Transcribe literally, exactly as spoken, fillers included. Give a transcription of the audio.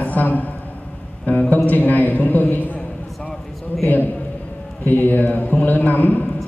Xong. À, công trình này chúng tôi nghĩ so với số tiền thì không lớn lắm.